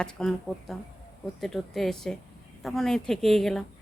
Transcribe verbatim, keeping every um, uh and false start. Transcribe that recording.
কাজকর্ম করতাম, করতে টরতে এসে তখন এই থেকেই গেলাম।